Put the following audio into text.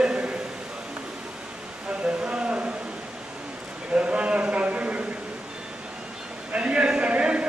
हा धर्माला साधू आणि या सगळ्यांचा.